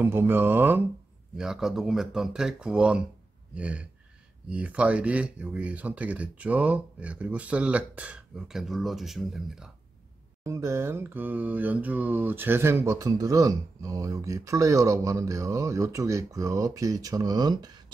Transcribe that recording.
보면 예, 아까 녹음했던 take 1 예, 이 파일이 여기 선택이 됐죠. 예, 그리고 select 이렇게 눌러 주시면 됩니다. 된 그 연주 재생 버튼들은 여기 플레이어라고 하는데요. 이쪽에 있고요. PH는.